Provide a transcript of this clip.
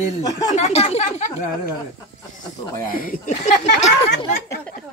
Ano? Ito kaya yun?